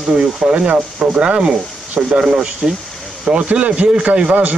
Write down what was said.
I uchwalenia programu Solidarności, to o tyle wielka i ważna.